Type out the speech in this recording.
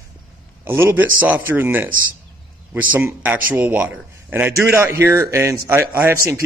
A little bit softer than this with some actual water. And I do it out here, and I have seen people.